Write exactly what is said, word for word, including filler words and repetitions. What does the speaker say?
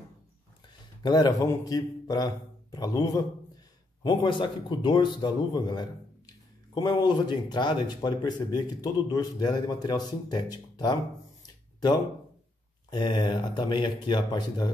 Galera, vamos aqui para a luva. Vamos começar aqui com o dorso da luva, galera. Como é uma luva de entrada, a gente pode perceber que todo o dorso dela é de material sintético, tá? Então, é, também aqui a parte da,